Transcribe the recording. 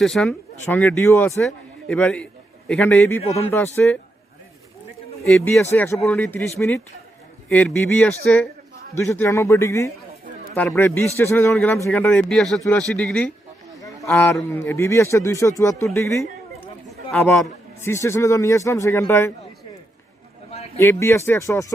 Station সঙ্গে deo আছে। এবার এখানটা এবি প্রথমটা আসছে, এবি আসছে 115 ডিগ্রি 30 মিনিট, এর বিবি আসছে 293 ডিগ্রি। তারপরে বি স্টেশনে যখন গেলাম সেখানটার এফবি আসছে 84 ডিগ্রি, আর বিবি আসছে 274 ডিগ্রি। আবার সি স্টেশনে যখন নিয়ে আসলাম সেখানটায় এফবি আসছে 188।